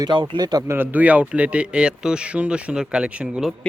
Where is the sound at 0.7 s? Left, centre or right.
Right.